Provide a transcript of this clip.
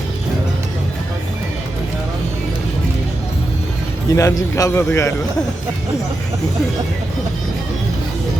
İnancın kalmadı galiba.